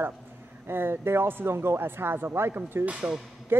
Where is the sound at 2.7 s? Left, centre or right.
Right.